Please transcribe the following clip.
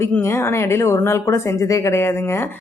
பிடிக்குங்க. ஆனால் இடையில ஒரு நாள் கூட செஞ்சதே கிடையாதுங்க.